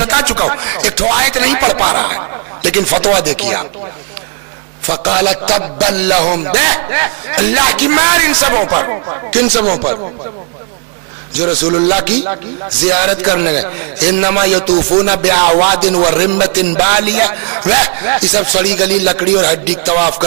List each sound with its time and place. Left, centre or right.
0.0 s speech: centre
4.8 s a man's voice: centre
9.3 s a man's voice: centre
11.3 s a man's voice: centre